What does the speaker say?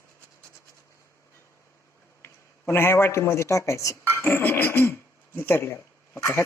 पुन्हा ह्या वाटीमध्ये टाकायचे नितरल्यावर. ह्या.